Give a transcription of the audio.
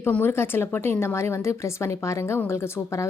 இப்போ முறுக்காச்சலை போட்டு இந்த மாதிரி வந்து ப்ரெஸ் பண்ணி பாருங்கள், உங்களுக்கு சூப்பராக.